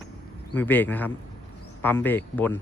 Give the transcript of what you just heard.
มือเบรกนะครับ ปั๊มเบรกบน